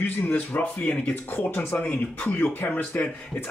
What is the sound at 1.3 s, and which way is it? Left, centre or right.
Speech, left.